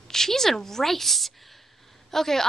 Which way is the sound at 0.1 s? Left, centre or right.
Centre.